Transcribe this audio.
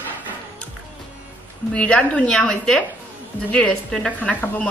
বিৰাট ধুনীয়া হৈছে। যদি ৰেষ্টুৰেণ্টৰ খানা খাব মন।